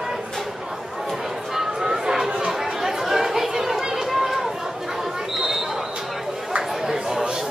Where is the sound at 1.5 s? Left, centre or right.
Centre.